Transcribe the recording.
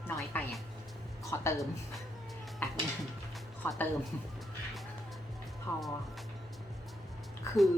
น้อยไปอ่ะ ขอเติม แป๊บนึงขอเติม พอ คือ